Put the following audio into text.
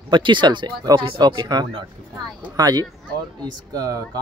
25 साल से। ओके, हाँ। गोंड आर्ट के फॉर्म को। हाँ जी। और इसका।